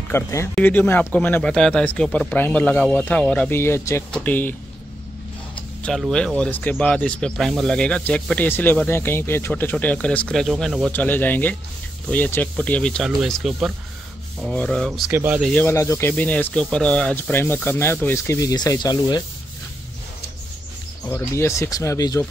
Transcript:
करते हैं। वीडियो में आपको मैंने बताया था इसके ऊपर प्राइमर लगा हुआ था और अभी ये चेक पुट्टी चालू है और इसके बाद इस पर प्राइमर लगेगा। चेक पट्टी इसीलिए भर रहे हैं, कहीं पे छोटे छोटे अगर स्क्रैच होंगे ना वो चले जाएंगे, तो ये चेक पट्टी अभी चालू है इसके ऊपर। और उसके बाद ये वाला जो केबिन है इसके ऊपर आज प्राइमर करना है, तो इसकी भी घिसाई चालू है। और BS6 में अभी जो